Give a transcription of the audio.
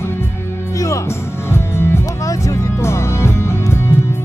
有啊，我共你唱一段。